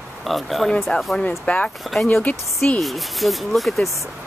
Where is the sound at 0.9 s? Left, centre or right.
Left.